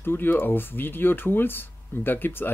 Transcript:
Studio auf Video Tools. Und da gibt es